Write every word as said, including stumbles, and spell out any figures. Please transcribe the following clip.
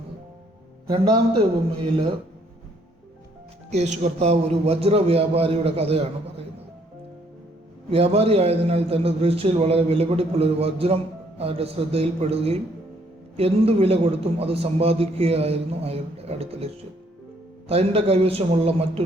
രണ്ടാമത്തെ ഉപമയിൽ യേശു കർത്താവ് ഒരു വജ്ര വ്യാപാരിയുടെ കഥയാണ് പറയുന്നത്. വ്യാപാരിയായതിനാൽ തന്റെ ദൃഷ്ടിയിൽ വളരെ വിലപിടിപ്പുള്ളൊരു വജ്രം അയാളുടെ ശ്രദ്ധയിൽപ്പെടുകയും എന്ത് വില കൊടുത്തും അത് സമ്പാദിക്കുകയായിരുന്നു അയാളുടെ അടുത്ത ലക്ഷ്യം. തന്റെ കൈവശമുള്ള മറ്റു.